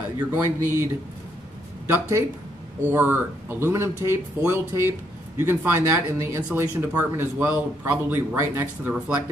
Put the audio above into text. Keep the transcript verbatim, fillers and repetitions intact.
Uh, you're going to need duct tape or aluminum tape, foil tape. You can find that in the insulation department as well, probably right next to the reflective.